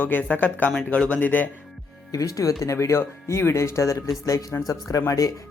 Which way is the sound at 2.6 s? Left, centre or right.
Left.